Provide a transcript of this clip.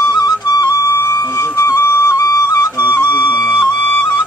Hazreti Aziz.